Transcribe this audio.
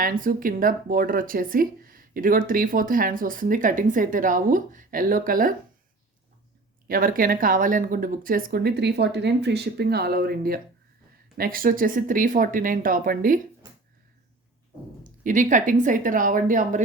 Hands కింద border వచ్చేసి ఇది కూడా 3/4 హ్యాండ్స్ వస్తుంది. కటింగ్స్ అయితే రావు. Yellow colour. ఎవరికైనా కావాలి అనుకుంటే బుక్ చేసుకోండి. 349, free shipping all over India. Next వచ్చేసి 349 టాప్ అండి. ఇది కటింగ్స్ అయితే రావండి. అంబరి.